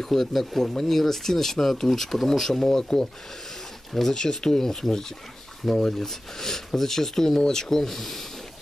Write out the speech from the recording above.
Переходят на корм, они расти начинают лучше, потому что молоко зачастую, ну, смотрите, молодец, зачастую молочко.